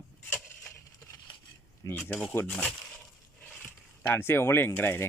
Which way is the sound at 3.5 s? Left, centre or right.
Left.